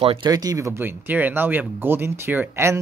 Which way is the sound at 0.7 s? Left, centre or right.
Right.